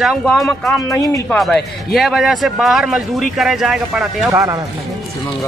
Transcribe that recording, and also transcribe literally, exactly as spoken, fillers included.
गाँव में काम नहीं मिल पावे, यह वजह से बाहर मजदूरी करे जाएगा पड़ते है। क्या नाम है?